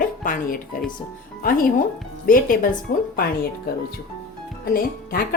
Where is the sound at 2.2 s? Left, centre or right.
Left.